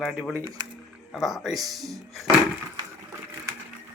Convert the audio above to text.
അടിപൊളി. അടാ ഇഷ്.